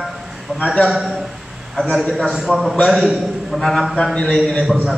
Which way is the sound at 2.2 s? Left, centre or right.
Centre.